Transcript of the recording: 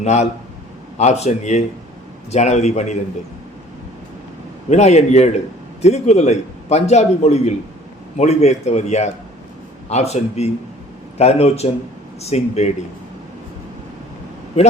நாள் option A ஜனவரி 12. வினா எண் 7. திருக்குறளை பஞ்சாபி மொழியில் மொழிபெயர்த்தவர் யார்? Option B Tarlochan Singh Bedi. வினா.